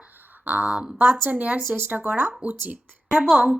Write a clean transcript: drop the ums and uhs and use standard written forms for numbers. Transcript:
বাচ্চা নেয়ার চেষ্টা করা উচিত। এবং